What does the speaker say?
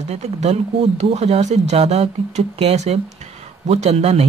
राजनीतिक दल को 2000 से ज़्यादा की जो कैश है वो चंदा नहीं।